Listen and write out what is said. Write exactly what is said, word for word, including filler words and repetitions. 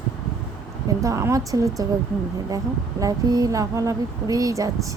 কিন্তু আমার ছেলের চোখে ঘুম নেই। দেখো লাফিয়ে লাফালাফি করেই যাচ্ছে।